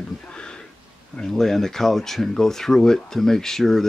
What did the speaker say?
and lay on the couch and go through it to make sure